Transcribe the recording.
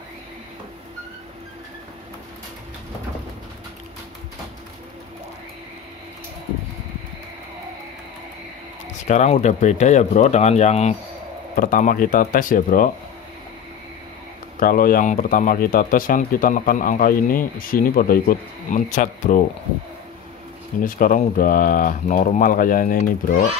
Sekarang udah beda ya bro dengan yang pertama kita tes ya bro. Kalau yang pertama kita tes kan kita nekan angka ini, sini pada ikut mencet bro. Ini sekarang udah normal kayaknya ini bro.